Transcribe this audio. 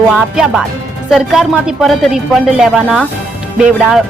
આપ્યા બાદ સરકારમાંથી પરત રિફંડ લેવાના બેવડા.